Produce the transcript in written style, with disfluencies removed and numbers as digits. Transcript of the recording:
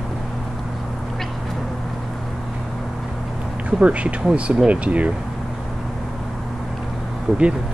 Cooper, she totally submitted to you. Go get her.